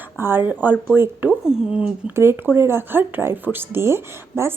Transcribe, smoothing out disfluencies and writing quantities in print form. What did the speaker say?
আর অল্প একটু গ্রেট করে রাখা ড্রাই ফ্রুটস দিয়ে ব্যাস।